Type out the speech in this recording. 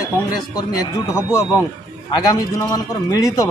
କଂଗ୍ରେସ କର୍ମୀ ଏକଜୁଟ ହବୁ ଏବଂ ଆଗାମୀ ଦିନମାନଙ୍କର ମିଳିତ।